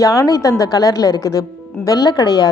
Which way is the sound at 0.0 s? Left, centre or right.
Left.